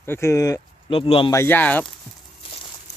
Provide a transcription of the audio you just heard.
ก็คือรวบรวมใบหญ้าครับ